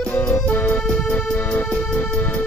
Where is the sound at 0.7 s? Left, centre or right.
Centre.